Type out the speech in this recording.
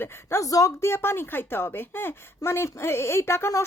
না জগ দিয়ে পানি খাইতে হবে। হ্যাঁ, মানে এই টাকা নষ্ট।